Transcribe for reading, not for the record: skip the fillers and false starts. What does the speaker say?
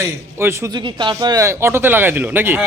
ওই সুজুকি কারটা অটোতে লাগাই দিল নাকি?